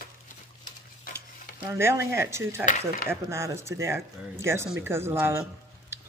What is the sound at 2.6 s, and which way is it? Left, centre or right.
Speech, left.